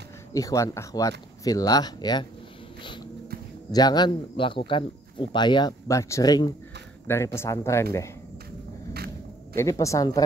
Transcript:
Ikhwan akhwat fillah ya, jangan melakukan upaya butchering dari pesantren deh. Jadi pesantren